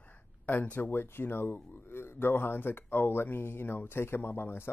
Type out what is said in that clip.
And to which, you know, Gohan's like, oh, let me, you know, take him on by myself.